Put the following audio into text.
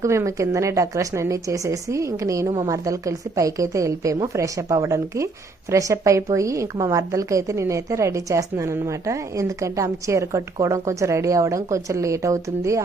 మేము కిందనే డెకరేషన్ అన్నీ చేసేసి ఇంక నేను మా మరదలు కలిసి పైకి అయితే వెళ్ళిపోయాము ఫ్రెష్ అప్ అవ్వడానికి. ఫ్రెష్ అప్ అయిపోయి ఇంక మా మరదలకి అయితే నేనైతే రెడీ చేస్తున్నాను అనమాట. ఎందుకంటే ఆమె చీర కట్టుకోవడం కొంచెం రెడీ అవ్వడం కొంచెం లేట్ అవుతుంది.